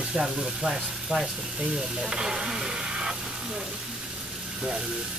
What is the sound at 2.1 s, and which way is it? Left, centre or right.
Speech, right.